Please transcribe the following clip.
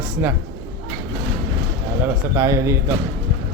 Na. Lalabas na tayo dito.